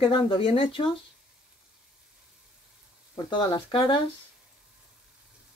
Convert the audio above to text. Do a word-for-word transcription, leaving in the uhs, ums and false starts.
Quedando bien hechos por todas las caras.